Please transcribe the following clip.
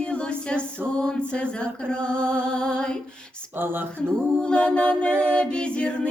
Сонце за край, спалахнула на небі зірниця.